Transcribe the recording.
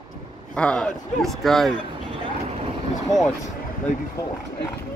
Ah, this guy. It's hot. Like it's hot.